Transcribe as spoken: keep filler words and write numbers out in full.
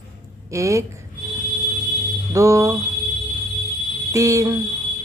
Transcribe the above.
एक, दो, तीन।